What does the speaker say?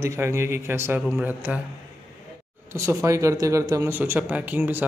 दिखाएंगे कि कैसा रूम रहता है। तो सफाई करते करते हमने सोचा पैकिंग भी साथ।